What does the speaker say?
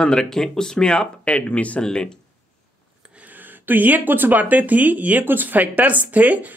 रखें, उसमें आप एडमिशन लें। तो ये कुछ बातें थी, ये कुछ फैक्टर्स थे।